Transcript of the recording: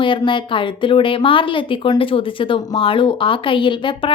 ഉയർന്ന് കഴുത്തിലൂടെ മാറിലെത്തിക്കൊണ്ട് ചോദിച്ചതും മാളു ആ കയ്യിൽ.